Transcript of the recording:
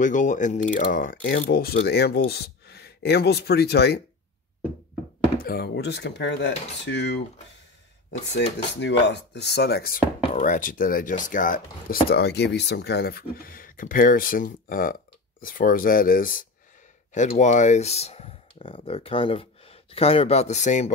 Wiggle in the anvil, so the anvil's pretty tight. We'll just compare that to, let's say, this new the Sunnex ratchet that I just got, just to give you some kind of comparison as far as that is. Head-wise, they're kind of about the same.